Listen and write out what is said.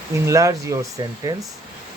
Enlarge your sentence.